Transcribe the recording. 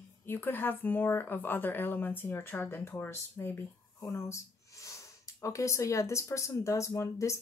You could have more of other elements in your chart than Taurus, maybe. Who knows? Okay, so yeah, this person does want, this.